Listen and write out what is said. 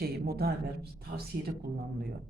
Modalverb tavsiyede kullanılıyor.